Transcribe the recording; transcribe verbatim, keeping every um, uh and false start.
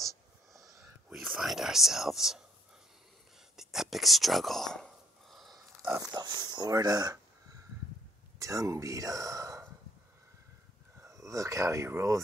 We find ourselves the epic struggle of the Florida dung beetle. Look how he rolls.